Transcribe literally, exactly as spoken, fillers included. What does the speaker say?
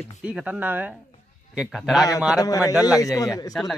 इतनी खतरनाक है कि खतरा के मारे तुम्हें डर लग जाएगा। डर लग।